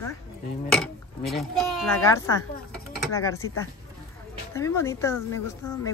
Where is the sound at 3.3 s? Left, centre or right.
Left.